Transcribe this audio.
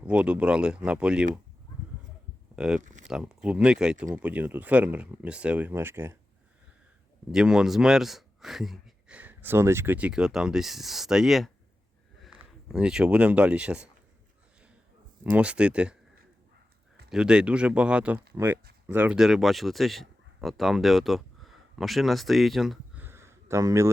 Воду брали на полів. Там клубника і тому подібне. Тут фермер місцевий мешкає. Дімон змерз. Сонечко тільки отам десь встає. Ну нічого, будемо далі зараз мостити. Людей дуже багато. Ми завжди рибачили. Це ж отам, де ото машина стоїть, он, там міли.